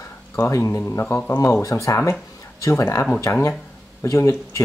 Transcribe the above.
Có hình nó có màu xám xám ấy, chứ không phải là app màu trắng nhé. Ví dụ như chuyển.